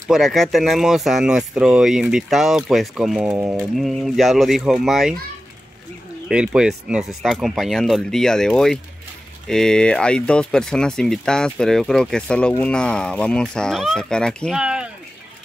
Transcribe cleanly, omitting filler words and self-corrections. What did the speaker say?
Por acá tenemos a nuestro invitado, pues como ya lo dijo May, él pues nos está acompañando el día de hoy. Hay dos personas invitadas, pero yo creo que solo una vamos a sacar aquí.